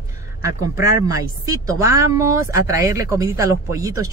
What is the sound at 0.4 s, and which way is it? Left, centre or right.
A woman's voice, centre.